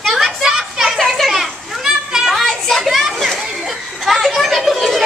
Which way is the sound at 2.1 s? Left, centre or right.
Centre.